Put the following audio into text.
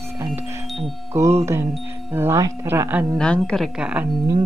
And golden light. Ra anankaraka.